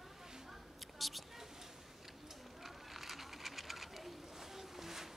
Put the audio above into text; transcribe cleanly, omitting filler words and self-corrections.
Psst, psst.